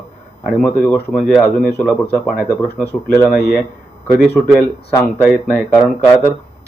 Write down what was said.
आणि महत्त्वाची गोष्ट म्हणजे अजूनही सोलापूरचा पाण्याचा प्रश्न सुटलेला नाही आहे. कधी सुटेल सांगता येत नाही, कारण का तर.